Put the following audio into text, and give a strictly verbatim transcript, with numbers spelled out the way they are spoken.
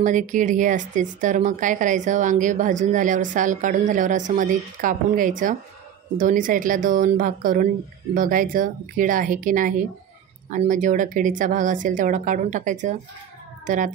मध्ये कीड हे असतेच, तर मग काय करायचं, वांगे भाजून झाल्यावर साल काढून झाल्यावर असं मध्ये कापून घ्यायचं, दोन्ही साईडला दोन भाग करून बघायचं कीड आहे की नाही, आणि मग जेवढा किडीचा भाग असेल तेवढा काढून टाकायचं. तर आता.